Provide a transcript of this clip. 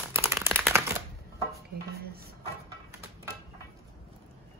Okay, guys.